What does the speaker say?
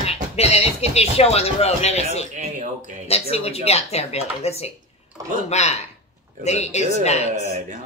All right, Billy, let's get this show on the road. Let me see. Okay. Let's see what you got there, Billy. Let's see. Oh, my. They is nice.